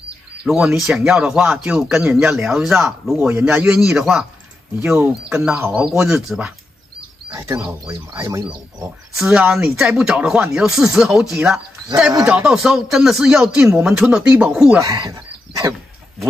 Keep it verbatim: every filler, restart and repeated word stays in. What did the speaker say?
如果你想要的话，就跟人家聊一下；如果人家愿意的话，你就跟他好好过日子吧。哎，正好我也还没老婆。是啊，你再不找的话，你都四十好几了，再不找，到时候真的是要进我们村的低保户了。不。